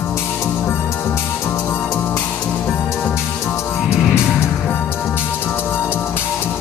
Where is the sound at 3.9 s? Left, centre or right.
Left.